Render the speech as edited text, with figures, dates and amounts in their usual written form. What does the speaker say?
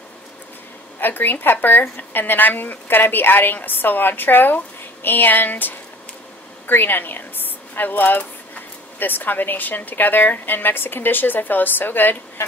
A green pepper, and then I'm going to be adding cilantro and green onions. I love this combination together in Mexican dishes. I feel is so good.